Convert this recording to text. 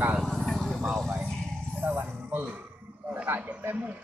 Mau vậy. Tao ăn mừ. Tại.